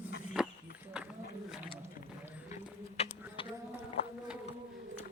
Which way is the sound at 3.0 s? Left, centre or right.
Left.